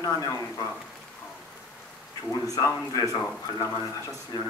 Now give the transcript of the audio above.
화면과 좋은 사운드에서 관람을 하셨으면.